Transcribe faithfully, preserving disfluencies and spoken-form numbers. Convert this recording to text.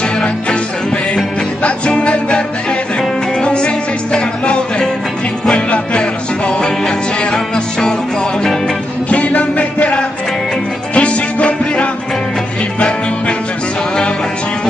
C'era anche il serpente, laggiù nel verde Eden non esisteva lode, in quella terra spoglia c'era una sola foglia. Chi la metterà? Chi si coprirà? L'inverno imperversava, ci